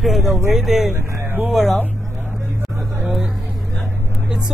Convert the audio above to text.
The way they move around. It's